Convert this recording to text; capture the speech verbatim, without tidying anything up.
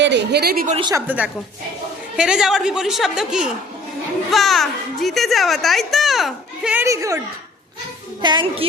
হেরে, হেরে বিপরীত শব্দ দেখো। হেরে যাওয়ার বিপরীত শব্দ কি? বাহ, জিতে যাওয়া, তাই তো? Very good, thank you.